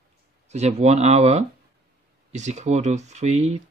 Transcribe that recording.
So you have 1 hour is equal to 3.